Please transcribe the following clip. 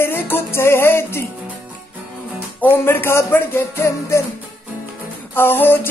मेरे खुद से है जी ओ मेरे खबर के चैंपियन आहो।